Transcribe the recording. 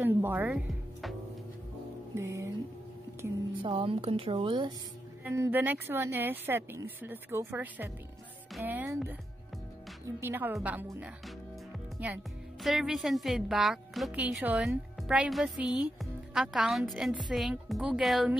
Bar. Then, can some controls. And the next one is settings. Let's go for settings. And yung pinakababa muna. Yan. Service and feedback, location, privacy, accounts and sync, Google,